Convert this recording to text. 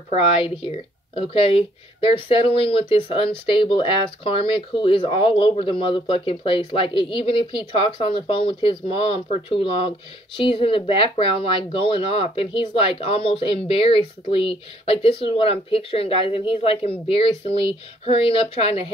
Pride here, okay? They're settling with this unstable ass karmic who is all over the motherfucking place. Like, even if he talks on the phone with his mom for too long, she's in the background, like, going off. And he's, like, almost embarrassedly, like, this is what I'm picturing, guys. And he's, like, embarrassingly hurrying up trying to